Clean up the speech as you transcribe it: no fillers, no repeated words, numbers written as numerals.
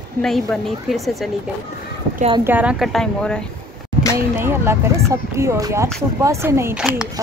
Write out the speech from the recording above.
नहीं बनी, फिर से चली गई। क्या 11 का टाइम हो रहा है। नहीं नहीं, अल्लाह करे सबकी हो यार, सुबह से नहीं थी।